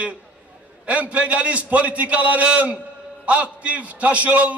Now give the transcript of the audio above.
Emperyalist politikaların aktif taşeronları.